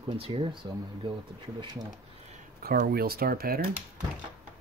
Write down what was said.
Sequence here, so I'm going to go with the traditional car wheel star pattern.